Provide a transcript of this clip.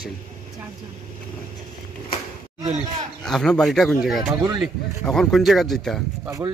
চারজন। আপনার বাড়িটা কোন জায়গা? মাগুরলি। এখন কোন জায়গা যেতা? মাগুরলি।